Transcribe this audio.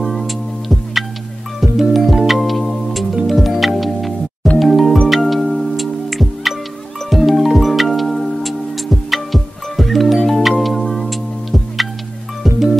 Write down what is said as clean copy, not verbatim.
(no speech)